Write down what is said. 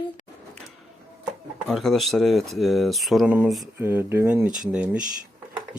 Arkadaşlar evet, sorunumuz düğmenin içindeymiş.